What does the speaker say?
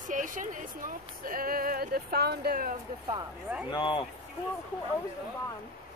Association is not the founder of the farm, right? No. Who owns the farm?